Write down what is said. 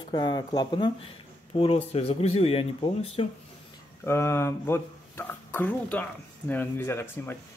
Клапана по росту. Загрузил я не полностью. Вот так круто! Наверное, нельзя так снимать.